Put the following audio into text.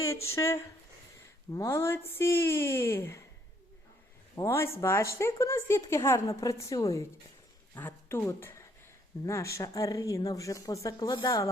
Швидше. Молодці. Ось, бачите, як у нас дітки гарно працюють. А тут наша Аріна вже позакладала.